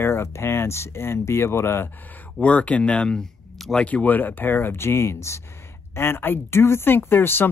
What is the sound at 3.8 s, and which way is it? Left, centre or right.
Speech, left.